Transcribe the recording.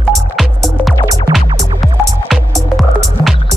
(no speech)